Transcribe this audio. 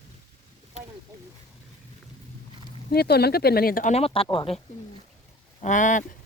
นี่ต้นมันก็เป็นแบบนี้เอาแนวมาตัดออกเลย อ่า